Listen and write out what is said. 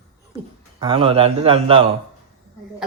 ആണോ? രണ്ട് രണ്ടാണോ?